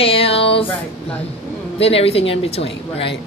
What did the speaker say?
Nails. Right. Like, then everything in between, right?